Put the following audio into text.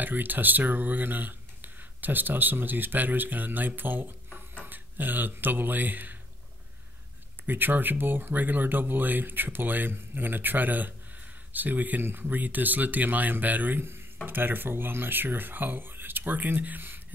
Battery tester. We're gonna test out some of these batteries. Gonna Nyobolt, AA rechargeable, regular AA, AAA. I'm gonna try to see if we can read this lithium ion battery. Battery for a while. I'm not sure how it's working.